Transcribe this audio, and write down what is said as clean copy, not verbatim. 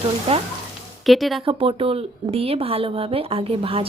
পটলটা কেটে রাখা পটল দিয়ে ভালোভাবে আগে ভাজা।